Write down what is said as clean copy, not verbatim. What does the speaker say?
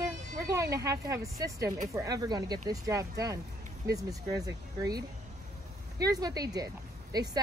We're going to have to have a system if we're ever going to get this job done, Ms. Misgrez agreed. Here's what they did. They set